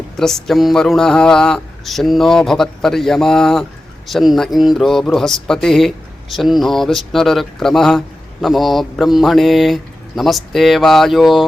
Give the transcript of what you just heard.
మిత్రశ్చం వరుణః షన్నో భవత్పర్యమా షన్న ఇంద్రో బృహస్పతిః షన్నో విష్ణురుక్రమః. నమో బ్రహ్మణే నమస్తే వాయో.